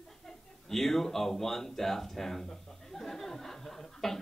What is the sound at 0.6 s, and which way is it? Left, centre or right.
Speech, centre.